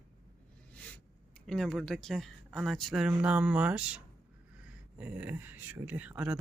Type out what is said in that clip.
Yine buradaki anaçlarımdan var. Şöyle aradan.